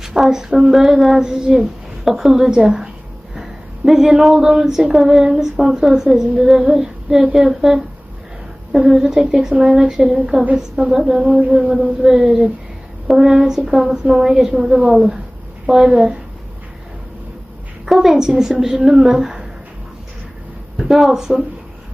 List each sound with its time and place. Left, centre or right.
0.0 s female singing: centre
8.9 s female singing: centre
11.3 s a sound: right
12.0 s female singing: centre
15.6 s a woman's voice: centre
17.8 s female singing: centre
20.7 s female singing: centre